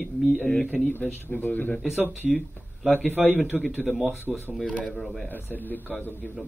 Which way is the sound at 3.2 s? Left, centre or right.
Centre.